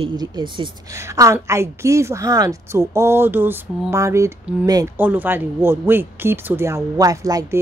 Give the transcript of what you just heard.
E dey exist. And I give hand to all those married men all over the world wey keep to their wife like they.